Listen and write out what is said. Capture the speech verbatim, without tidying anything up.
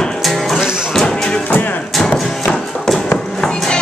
Wait a minute, I need a pen.